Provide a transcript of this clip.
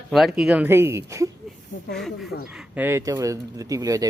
વાટકી ગમ થઈ ગઈ. એ ચમડે ટીપલી.